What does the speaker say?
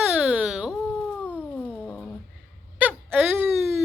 โอ้ ตึ๊บ